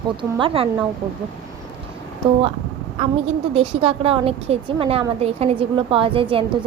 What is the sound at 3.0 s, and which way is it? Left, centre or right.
A woman's voice, right.